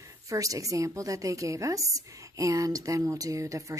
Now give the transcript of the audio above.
First example that they gave us, and then we'll do the first.